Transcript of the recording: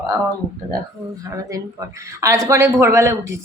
আমার মুখটা দেখো সারাদিন পর। আর আজকে অনেক ভোরবেলা উঠেছি।